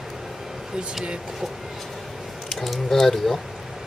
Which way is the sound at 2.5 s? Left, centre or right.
Centre.